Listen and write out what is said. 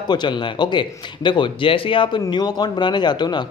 आपको चलना है। ओके, देखो जैसे ही आप न्यू अकाउंट बनाने जाते हो ना,